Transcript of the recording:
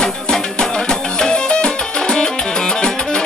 (no speech)